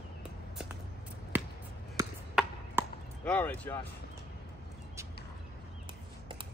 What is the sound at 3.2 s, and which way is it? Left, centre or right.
Speech, centre.